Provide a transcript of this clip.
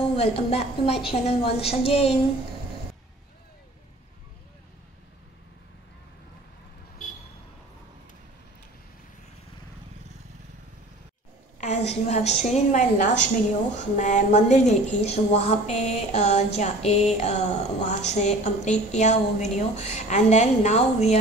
Welcome back to my channel once again. As you have seen in my last video, मैं मंदिर गई थी, सो वहाँ पे जाके वहाँ से कंप्लीट किया वो video and then now we